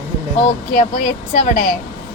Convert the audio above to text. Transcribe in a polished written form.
Okay, അപ്പൊ H അവിടെ.